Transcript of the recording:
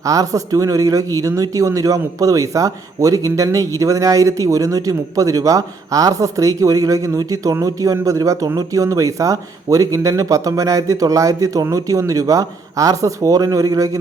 RSS 2-ന് ഒരു കിലോയ്ക്ക് 201 രൂപ 30 പൈസ, ഒരു ക്വിന്റലിന് 20,130 രൂപ. RSS 3-ക്ക് ഒരു കിലോയ്ക്ക് 199 രൂപ 91 പൈസ, ഒരു ക്വിന്റലിന് 19,991 രൂപ. RSS 4-ന് ഒരു കിലോയ്ക്ക്